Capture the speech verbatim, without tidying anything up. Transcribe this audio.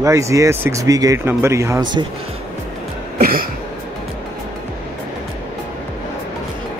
Guys ये six B gate number यहाँ से।